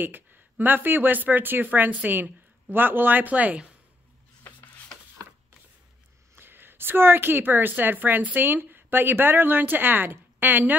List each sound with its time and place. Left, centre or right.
0.0 s speech: right
6.3 s a woman's voice: right